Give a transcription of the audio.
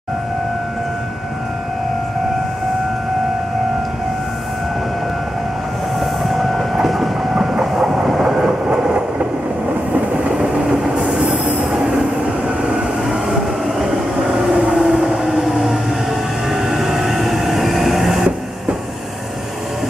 (no speech)